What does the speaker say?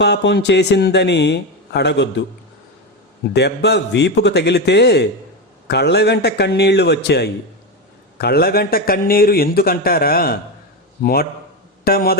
పాపం చేసిందని అడగొద్దు. దెబ్బ వీపుకు తగిలితే కళ్ళ వెంట కన్నీళ్లు వచ్చాయి. కళ్ళ వెంట కన్నీరు ఎందుకంటారా? మొట్టమొదటి.